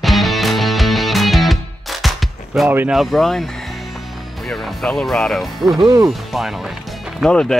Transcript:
Where are we now, Brian? We are in Belorado. Woohoo! Finally. Another day.